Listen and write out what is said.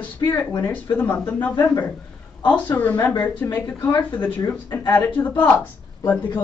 Spirit winners for the month of November. Also remember to make a card for the troops and add it to the box. Let the